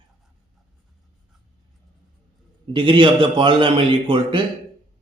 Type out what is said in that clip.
Degree of the polynomial equal to